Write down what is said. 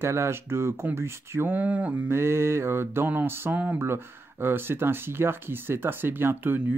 Décalage de combustion, mais dans l'ensemble, c'est un cigare qui s'est assez bien tenu.